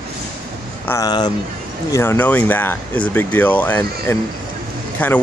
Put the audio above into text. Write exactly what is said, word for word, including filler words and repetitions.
Um, you know, knowing that is a big deal, and, and kind of.